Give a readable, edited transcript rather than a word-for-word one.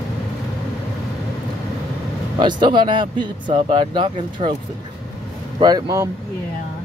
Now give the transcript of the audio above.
I still gotta have pizza, but I did not get a trophy. Right, Mom? Yeah.